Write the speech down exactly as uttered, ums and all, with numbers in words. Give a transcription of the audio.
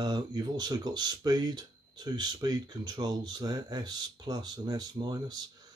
Uh, you've also got speed, two speed controls there, S plus and S minus.